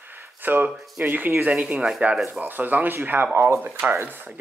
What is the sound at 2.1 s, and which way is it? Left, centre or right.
Speech, centre.